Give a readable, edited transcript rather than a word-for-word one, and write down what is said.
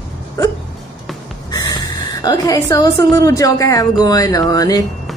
Okay, so it's a little joke I have going on. If